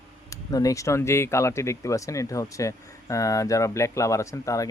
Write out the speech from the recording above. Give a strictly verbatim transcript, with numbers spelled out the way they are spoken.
তো next one যে কালারটি দেখতে পাচ্ছেন, এটা হচ্ছে যারা ব্ল্যাক লাভার আছেন তারা।